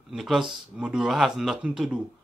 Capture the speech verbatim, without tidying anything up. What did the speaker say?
Nicolas Maduro has nothing to do.